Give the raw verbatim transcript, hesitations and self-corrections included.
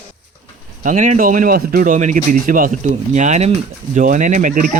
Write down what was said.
അങ്ങനെ ഞാൻ ഡോമിന് പാസിട്ടു, ഡോം എനിക്ക് തിരിച്ച് പാസിട്ടു. ഞാനും ജോനേനെ മെഗടിക്കാൻ.